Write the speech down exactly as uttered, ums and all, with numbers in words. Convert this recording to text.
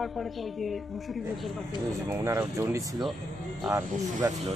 তারপরে তো ওই যে মুসুরি কাছে ওনার জন্ডিস ছিল আর সুগার ছিল।